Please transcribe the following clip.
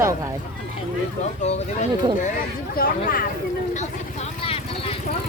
จ้าขาย 12 ล้าน.